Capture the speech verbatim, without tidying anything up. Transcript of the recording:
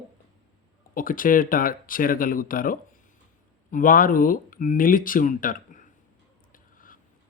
ఒక చోట చేరగలుగుతారో వారు నిలిచి ఉంటారు.